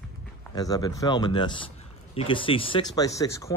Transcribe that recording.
As I've been filming this, you can see 6x6 corner.